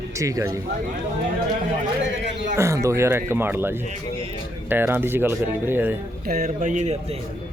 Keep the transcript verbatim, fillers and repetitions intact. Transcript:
ٹھیک آ جی، دو ہزار اک ماڈل آ جی۔ ٹائراں دی جے گل کریے ویرے ایہدے؟ ٹائر بائی ایہدے ادھے آ۔